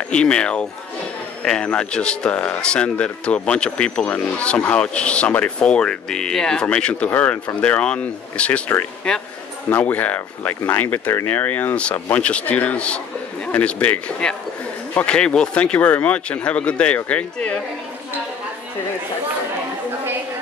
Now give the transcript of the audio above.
Email, and I just sent it to a bunch of people, and somehow somebody forwarded the information to her, and from there on, it's history. Yep. Now we have like 9 veterinarians, a bunch of students, and it's big. Yeah. Okay, well, thank you very much, and have a good day, okay? You too.